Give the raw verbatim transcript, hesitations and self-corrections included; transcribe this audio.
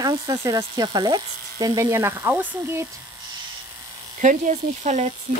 Angst, dass ihr das Tier verletzt, denn wenn ihr nach außen geht, könnt ihr es nicht verletzen.